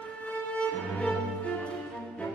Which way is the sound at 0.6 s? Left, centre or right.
Left.